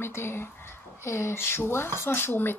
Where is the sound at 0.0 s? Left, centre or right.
Left.